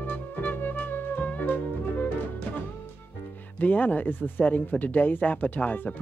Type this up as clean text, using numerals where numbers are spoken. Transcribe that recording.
Vienna is the setting for today's appetizer,